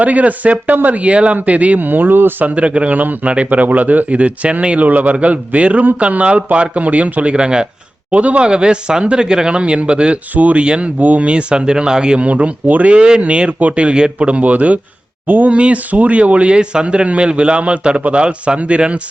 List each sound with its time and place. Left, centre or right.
0.0 s speech: right
2.4 s speech: right
13.5 s speech: right